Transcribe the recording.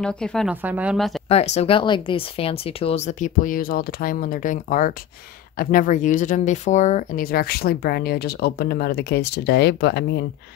Okay, fine, I'll find my own method. Alright, so I've got like these fancy tools that people use all the time when they're doing art. I've never used them before, and these are actually brand new. I just opened them out of the case today, but I mean,